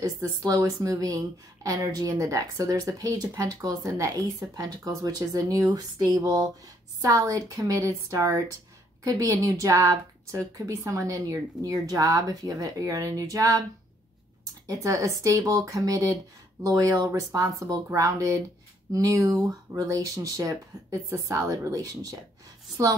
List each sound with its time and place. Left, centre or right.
0.0 s speech: right